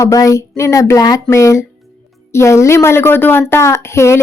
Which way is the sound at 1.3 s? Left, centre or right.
Left.